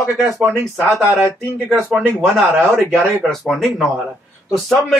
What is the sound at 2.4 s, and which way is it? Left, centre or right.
Speech, right.